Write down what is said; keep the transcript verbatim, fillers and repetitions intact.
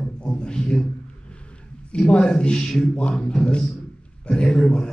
On the hill. You might only shoot one person, but everyone